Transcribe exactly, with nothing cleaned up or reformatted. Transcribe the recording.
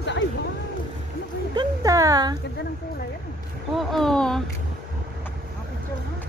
Ay, wow! Ano ba yan? Ganda. Ganda ng kulay, ano? Oo. Ah, picture ha?